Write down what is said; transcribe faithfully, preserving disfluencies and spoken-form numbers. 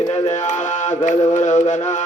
दयाळा सद्गुरु गणा.